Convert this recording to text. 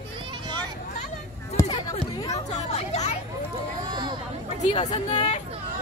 Đi vào sân đây.